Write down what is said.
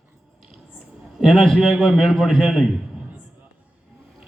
એના સિવાય કોઈ મેળ પડશે નહીં.